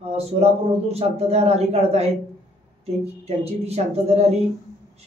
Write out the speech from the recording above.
सोलापूरमधून शांतता रॅली काढत आहेत. त्यांची ती शांतता रॅली.